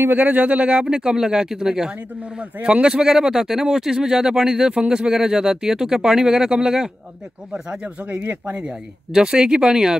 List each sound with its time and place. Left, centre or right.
0.0 s speech: right; by 2.0 s centre
2.0 s speech: right
8.5 s speech: centre